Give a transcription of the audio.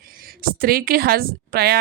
స్త్రీకి హజ్.